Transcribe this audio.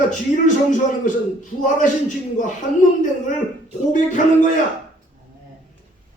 주일을 성수하는 것은 부활하신 주님과 한 몸 되는 걸 고백하는 거야.